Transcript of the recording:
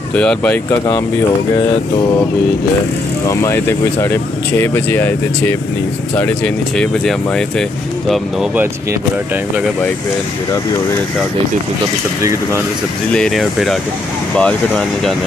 तो यार बाइक का काम भी हो गया है। तो अभी जो है हम आए थे कोई 6:30 बजे आए थे, 6 नहीं 6:30 नहीं 6 बजे हम आए थे। तो अब 9 बज गए, बड़ा टाइम लगा बाइक पे, अंधेरा भी हो गया जैसे आप देख सकते हो। तो अभी सब्ज़ी की दुकान से सब्ज़ी ले रहे हैं और फिर आके बाल कटवाने जाना है।